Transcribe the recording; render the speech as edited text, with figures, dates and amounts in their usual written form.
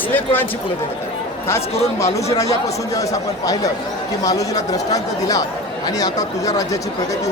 भोसले कुळांची कुलदेवता आहे. खास करून मालोजी राजापासून ज्यावेळेस आपण पाहिलं की मालोजीला दृष्टांत दिला आणि आता तुझ्या राज्याची प्रगती.